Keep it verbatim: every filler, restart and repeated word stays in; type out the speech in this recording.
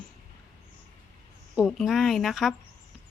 ปลูกง่ายนะครับ